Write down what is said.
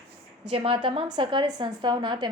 જેમાં તમામ સહકારી સંસ્થાઓના.